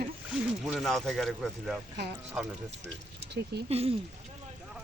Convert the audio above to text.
মনে না থাকে আরে করেছিলাম সামনে ফেসছে। ঠিকই।